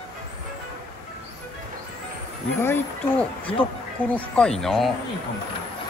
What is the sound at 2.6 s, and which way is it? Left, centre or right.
Speech, centre.